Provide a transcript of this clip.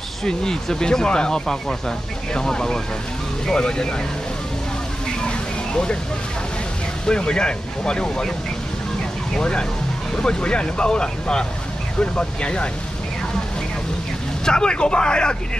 信义这边是彰化八卦山，彰化八卦山。我为什么现在560、560、500，我都无一块钱，200好啦，200啦，佢200就行下来。十尾500来啦，今日。